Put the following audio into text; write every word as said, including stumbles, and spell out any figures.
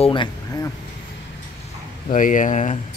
Nè, thấy không? Rồi.